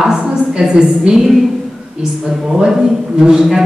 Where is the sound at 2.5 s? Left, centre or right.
Centre.